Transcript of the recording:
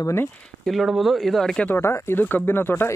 ಬನ್ನಿ, ಇಲ್ಲಿ ನೋಡ್ಬೋದು, ಇದು ಅಡಿಕೆ ತೋಟ, ಇದು ಕಬ್ಬಿನ ತೋಟ.